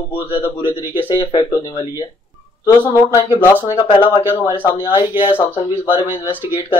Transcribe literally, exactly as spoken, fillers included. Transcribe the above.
बहुत ज्यादा बुरे तरीके से इफेक्ट होने वाली है। तो दोस्तों नोट नाइन के ब्लास्ट होने का पहला वाकया तो हमारे सामने आ ही गया है। सैमसंग भी इस बारे में इन्वेस्टिगेट कर।